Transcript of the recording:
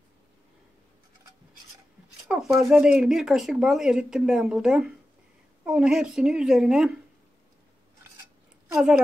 Çok fazla değil. Bir kaşık bal erittim ben burada. Onu hepsini üzerine azar.